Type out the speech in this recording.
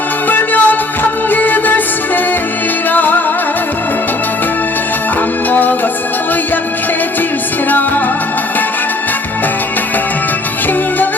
물면 감기 들세라. 안 먹어서 약해질세라. 힘든.